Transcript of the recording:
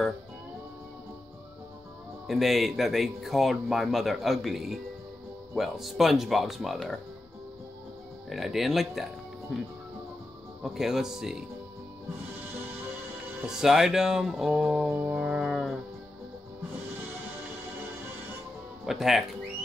And they called my mother ugly. Well, SpongeBob's mother. And I didn't like that. Okay, let's see. Poseidon or... What the heck?